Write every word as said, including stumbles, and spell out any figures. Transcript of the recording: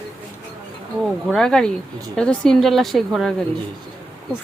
ও, ঘোড়ার গাড়ি। জি। এটা তো সিন্ড্রেলা সেই ঘোড়ার গাড়ি। জি জি। খুব।